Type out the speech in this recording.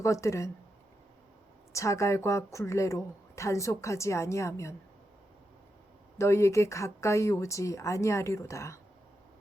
그것들은 자갈과 굴레로 단속하지 아니하면 너희에게 가까이 오지 아니하리로다.